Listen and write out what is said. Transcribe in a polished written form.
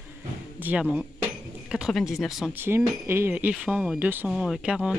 Diamant, 99 centimes et ils font 240.